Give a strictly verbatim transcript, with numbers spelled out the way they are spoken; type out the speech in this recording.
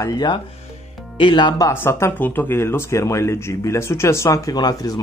E la abbassa a tal punto che lo schermo è illeggibile. È successo anche con altri smartphone.